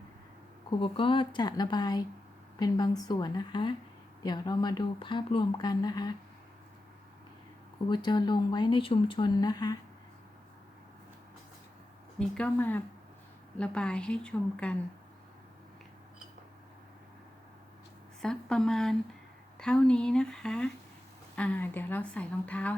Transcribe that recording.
ครูก็จะระบายเป็นบางส่วนนะคะ เดี๋ยวเรามาดูภาพรวมกันนะคะ ครูจะลงไว้ในชุมชนนะคะ นี่ก็มา ระบายให้ชมกัน สักประมาณเท่านี้นะคะ เดี๋ยวเราใส่รองเท้า